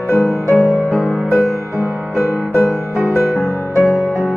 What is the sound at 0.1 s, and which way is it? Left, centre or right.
Music, left.